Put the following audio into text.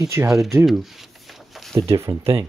Teach you how to do the different things.